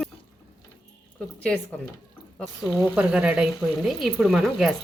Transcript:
Cook చేసుకుందాం. సూపర్గా ready అయిపోయింది. ఇప్పుడు మనం గ్యాస్.